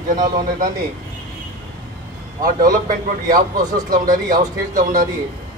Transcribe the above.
జనాలు అనేదాన్ని ఆ డెవలప్మెంట్ ಯಾವ ప్రాసెస్లో ఉండాలి, ಯಾವ స్టేజ్లో ఉండాలి.